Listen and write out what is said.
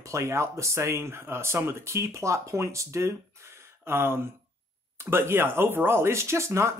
Play out the same. Some of the key plot points do. But yeah, overall, it's just not